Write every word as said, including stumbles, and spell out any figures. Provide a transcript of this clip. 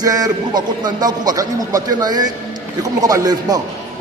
Heures buru bakoti na ndako, bakangi motu, bake na ye, ekomi lokola baenlèvement.